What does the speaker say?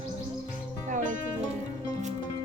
कावळ्याची जोडी.